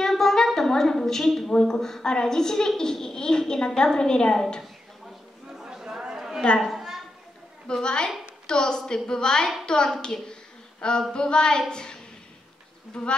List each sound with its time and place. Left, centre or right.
0.0 s a sound: centre
0.6 s a woman's voice: centre
1.5 s a woman's voice: centre
5.5 s chatter: centre
7.8 s a woman's voice: left
10.8 s a sound: left
11.1 s a woman's voice: left